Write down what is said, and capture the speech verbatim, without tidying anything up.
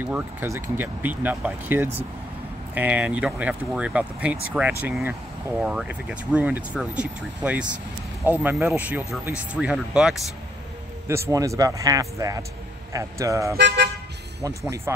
Work because it can get beaten up by kids and you don't really have to worry about the paint scratching, or if it gets ruined, it's fairly cheap to replace. All of my metal shields are at least three hundred bucks. This one is about half that at uh, one twenty-five.